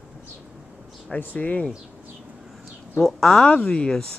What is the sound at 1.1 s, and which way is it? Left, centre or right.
Speech, left.